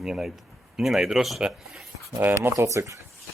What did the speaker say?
Nie najdroższe. Motocykl.